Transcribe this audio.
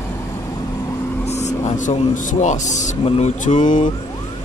Langsung swas menuju.